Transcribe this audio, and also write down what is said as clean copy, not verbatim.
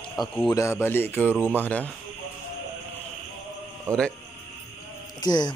Aku dah balik ke rumah dah. Alright. Okay.